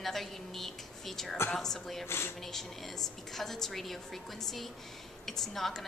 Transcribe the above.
Another unique feature about Sublative Rejuvenation is because it's radio frequency, it's not going